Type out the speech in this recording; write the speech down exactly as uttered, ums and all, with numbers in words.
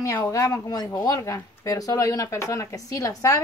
Me ahogaban, como dijo Olga, pero solo hay una persona que sí la sabe.